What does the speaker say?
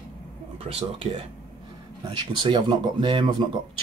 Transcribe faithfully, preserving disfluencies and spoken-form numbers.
And press OK. Now as you can see, I've not got name, I've not got